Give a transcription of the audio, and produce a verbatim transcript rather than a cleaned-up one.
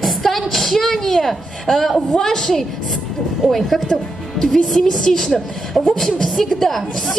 Скончания э, вашей... Ой, как-то пессимистично. В общем, всегда, все.